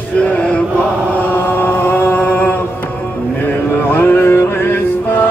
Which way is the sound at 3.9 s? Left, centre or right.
Left.